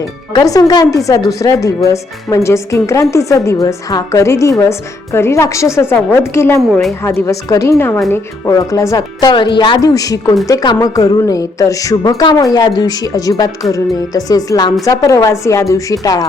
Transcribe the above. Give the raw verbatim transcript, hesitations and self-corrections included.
मकर संक्रांतीचा दुसरा दिवस म्हणजेच किंक्रांतीचा दिवस हा करी दिवस. करी राक्षसाचा वध केल्यामुळे हा दिवस करी नावाने ओळखला जातो. तर या दिवशी कोणते कामं करू नये? तर शुभ कामं या दिवशी अजिबात करू नये. तसेच लांबचा प्रवास या दिवशी टाळा.